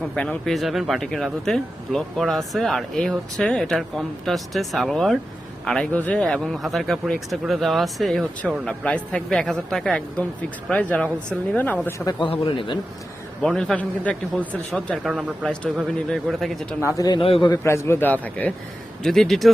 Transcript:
Panel পেয়ে যাবেন বাটিকের আদতে ব্লক করা আছে। আর এই হচ্ছে এটার কন্ট্রাস্টে সালোয়ার 2.5 গজে এবং হাতার কাপড় এক্সট্রা করে দেওয়া আছে। এই হচ্ছে ওড়না। প্রাইস থাকবে 1000 টাকা, একদম ফিক্সড প্রাইস। যারা হোলসেল নেবেন আমাদের সাথে কথা বলে নেবেন। বর্নিল ফ্যাশন কিন্তু একটি হোলসেল শপ, যার কারণে আমরা প্রাইসটা ওইভাবে নির্ণয় করে থাকি, যেটা না দিলেই নয় ওইভাবে প্রাইসগুলো দেওয়া থাকে। যদি ডিটেলস।